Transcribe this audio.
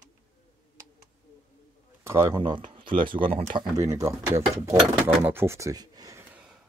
300, vielleicht sogar noch einen Tacken weniger. Der verbraucht 350.